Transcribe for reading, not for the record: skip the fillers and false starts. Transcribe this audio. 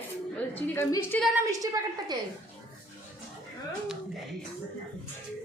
ওই চিনি মিষ্টি দেয় না, মিষ্টি প্যাকেট থেকে।